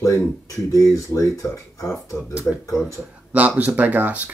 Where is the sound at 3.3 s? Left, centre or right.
Right.